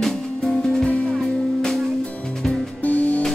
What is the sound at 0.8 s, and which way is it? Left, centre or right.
Music, left.